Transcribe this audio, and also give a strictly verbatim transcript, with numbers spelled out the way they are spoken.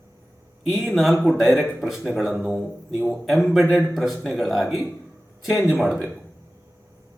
ಈ ನಾಲ್ಕು ಡೈರೆಕ್ಟ್ ಪ್ರಶ್ನೆಗಳನ್ನು ನೀವು ಎಂಬೆಡೆಡ್ ಪ್ರಶ್ನೆಗಳಾಗಿ ಚೇಂಜ್ ಮಾಡಬೇಕು.